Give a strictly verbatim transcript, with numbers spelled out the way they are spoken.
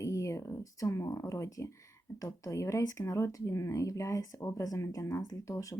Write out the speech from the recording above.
І в цьому роді. Тобто єврейський народ, він являється образом для нас, для того, щоб